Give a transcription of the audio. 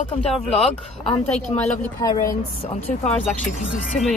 Welcome to our vlog. I'm taking my lovely parents on two cars actually because there's too many.